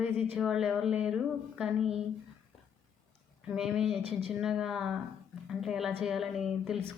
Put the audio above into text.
ఇచ్చేవాళ్ళు ఎవరు లేరు. కానీ మేమే చిన్న చిన్నగా అంటే ఎలా చేయాలని తెలుసు.